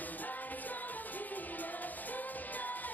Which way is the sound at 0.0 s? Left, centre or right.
Left.